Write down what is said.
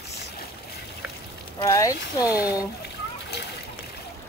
Right, so.